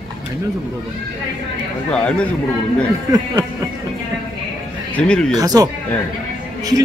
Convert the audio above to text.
알면서 물어보는 거예요. 아니, 그걸 알면서 물어보는데 재미를 위해서. 가서 예.